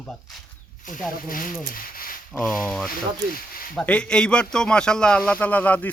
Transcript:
বাদ, ওটা আর কোনো মূল্য নেই। ও আচ্ছা। এইবার তো মাশাআল্লাহ আল্লাহ তাআলা যা।